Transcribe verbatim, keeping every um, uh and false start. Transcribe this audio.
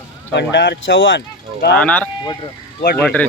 भंडार चव्हाण. राहणार वडरे. वडरे.